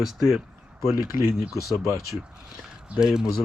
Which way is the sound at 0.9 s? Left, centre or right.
Left.